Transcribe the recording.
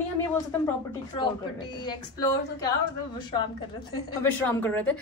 हम ये बोल सकते हैं प्रॉपर्टी एक्सप्लोर तो क्या मतलब विश्राम कर रहे थे। हम विश्राम कर रहे थे।